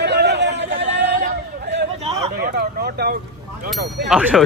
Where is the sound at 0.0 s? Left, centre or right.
Right.